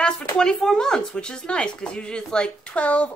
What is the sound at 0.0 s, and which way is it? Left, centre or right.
A man's voice, centre.